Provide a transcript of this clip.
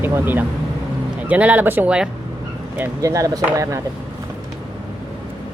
Konti lang. Ayan, dyan nalalabas yung wire. Ayan, dyan lalabas yung wire natin.